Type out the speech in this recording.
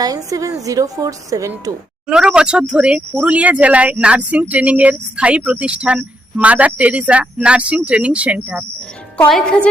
970472। 15 বছর ধরে পুরুলিয়া জেলায় নার্সিং ট্রেনিংয়ের স্থায়ী প্রতিষ্ঠান mother Teresa nursing training centre. কয়েক হাজার।